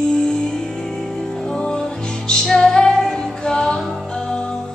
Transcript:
On shady ground.